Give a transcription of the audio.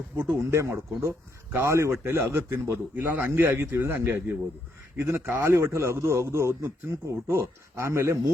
ಬಿಟ್ಟು ಉಂಡೆ ಮಾಡಿಕೊಂಡು ಖಾಲಿ ಹೊಟ್ಟೆಯಲ್ಲಿ ಅಗದು ತಿನ್ಬೋದು. ಇಲ್ಲಾಂದ್ರೆ ಹಂಗೆ ಅಗಿತೀವಿ ಅಂದ್ರೆ ಹಂಗೆ ಅಗಿಬೋದು. ಇದನ್ನ ಖಾಲಿ ಹೊಟ್ಟೆಲಿ ಅಗದು ಅಗದು ಅಗದು ತಿನ್ಕೊಬಿಟ್ಟು ಆಮೇಲೆ.